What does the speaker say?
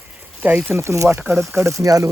त्या इचनातून वाट काढत काढत मी आलो.